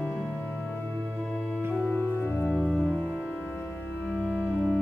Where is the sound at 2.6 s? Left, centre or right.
Centre.